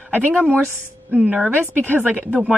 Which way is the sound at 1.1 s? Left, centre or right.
Right.